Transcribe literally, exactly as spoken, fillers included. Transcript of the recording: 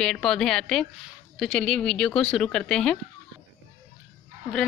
पेड़ पौधे आते। तो चलिए वीडियो को शुरू करते हैं।